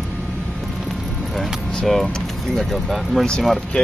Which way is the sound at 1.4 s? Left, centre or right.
Centre.